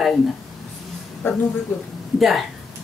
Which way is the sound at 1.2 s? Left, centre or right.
Left.